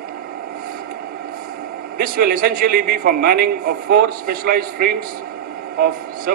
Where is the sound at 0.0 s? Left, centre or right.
Right.